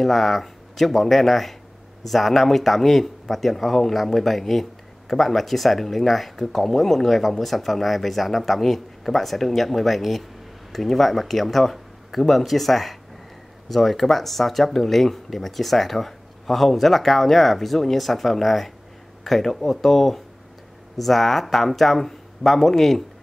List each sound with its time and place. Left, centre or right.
0.0 s speech: centre